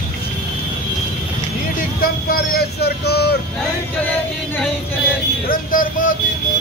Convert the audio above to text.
NEET exam पर ये सरकार नहीं चलेगी, नहीं चलेगी। नरेंद्र मोदी।